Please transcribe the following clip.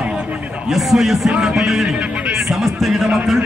SYSന്റെ പടയണി സമസ്തയുടെ മക്കൾ.